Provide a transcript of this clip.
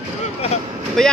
But yeah.